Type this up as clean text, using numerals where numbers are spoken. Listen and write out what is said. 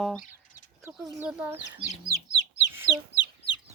Çok hızlılar. Şu.